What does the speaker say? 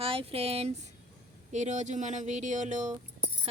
Hi friends, ఈరోజు మన వీడియోలో.